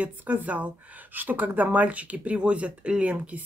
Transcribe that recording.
Сказал, что когда мальчики привозят Ленке.